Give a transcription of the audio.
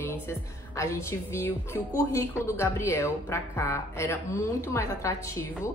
A gente viu que o currículo do Gabriel pra cá era muito mais atrativo.